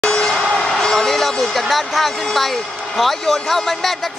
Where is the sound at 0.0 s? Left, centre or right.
Centre.